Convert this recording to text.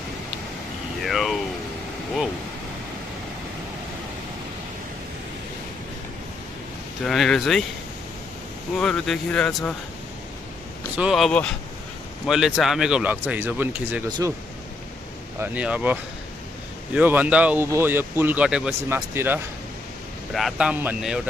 यो त्यहाँनिर चाहिँ ऊहरू देखिरहेछ। सो अब मैले चामेको भ्लग चाहिँ हिजो पनि खिचेको छु। अनि अब योभन्दा उँभो यो पुल कटेपछि मासतिर राताम भन्ने एउटा।